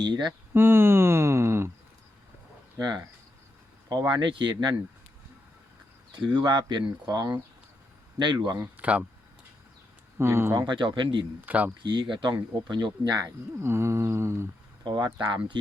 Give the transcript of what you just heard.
เด้ อืม เออเพราะว่าในเขตนั้นถือว่าเป็นของในหลวง ครับ เป็นของพระเจ้าแผ่นดิน ครับ ผีก็ต้องอพยพย้าย อืม เพราะว่าตามที่